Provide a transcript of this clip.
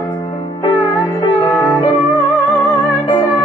And the Lord.